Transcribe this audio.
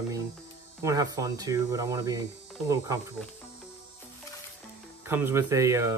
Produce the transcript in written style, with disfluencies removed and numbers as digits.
I mean? I want to have fun too, but I want to be a little comfortable. Comes with a